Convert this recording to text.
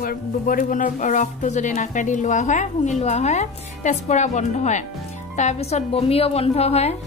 দুবৰি বনৰ ৰসটো যদি নাকেদি লোৱা হয়, শুঙি লোৱা হয়, তেজ পৰা বন্ধ হয়। তাৰপিছত বমিও বন্ধ হয়।